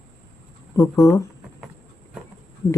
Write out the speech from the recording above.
উপ।